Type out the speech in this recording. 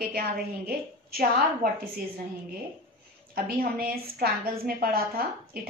क्या रहेंगे? चार वर्टिसेस रहेंगे। अभी हमने ट्रायंगल्स में पढ़ा था, इट।